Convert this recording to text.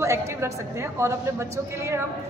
Active रख सकते हैं और अपने बच्चों के लिए हम।